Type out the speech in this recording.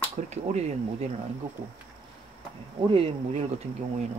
그렇게 오래된 모델은 아닌 거고, 오래된 모델 같은 경우에는.